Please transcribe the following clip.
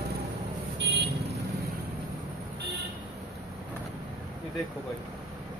ये देखो भाई।